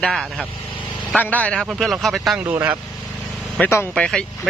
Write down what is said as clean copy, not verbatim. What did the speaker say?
ด้านะครับ ตั้งได้นะครับ เพื่อนๆลองเข้าไปตั้งดูนะครับ ไม่ต้องไป